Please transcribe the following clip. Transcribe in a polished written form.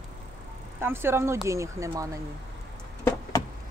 Там все равно денег нема на них.